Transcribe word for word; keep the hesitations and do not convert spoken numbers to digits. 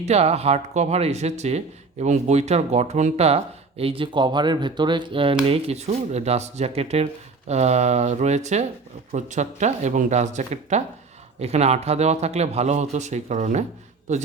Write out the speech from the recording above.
এটা hard cover এসেছে এবং বইটার গঠনটা এই যে কভারের ভেতরে নেই কিছু, ডাস্ট জ্যাকেটের রয়েছে প্রচ্ছদটা এবং ডাস্ট জ্যাকেটটা এখানে আঠা দেওয়া থাকলে ভালো হতো সেই কারণে। তো।